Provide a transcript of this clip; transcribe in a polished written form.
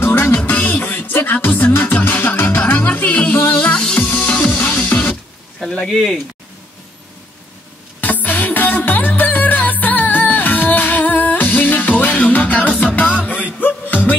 Ora ngerti, jen aku sengaja etok-etok ora ngerti. Sekali lagi. Sing korban perasaan. Wingi kowe lunga karo sapa?